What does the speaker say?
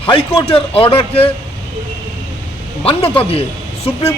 হাইকোর্টের অর্ডারকে মান্যতা দিয়ে সুপ্রিম।